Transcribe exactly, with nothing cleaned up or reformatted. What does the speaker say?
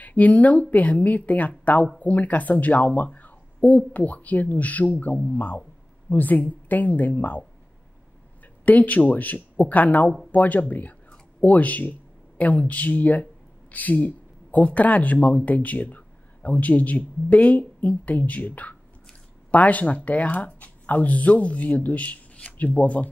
e não permitem a tal comunicação de alma, ou porque nos julgam mal, nos entendem mal. Tente hoje, o canal pode abrir. Hoje é um dia de contrário de mal entendido, é um dia de bem entendido. Paz na terra, aos ouvidos de boa vontade.